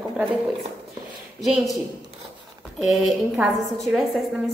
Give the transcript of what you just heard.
Comprar depois. Gente, em casa eu só tiro o excesso da minha.